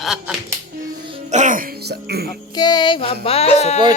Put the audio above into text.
Okay, bye-bye. Support.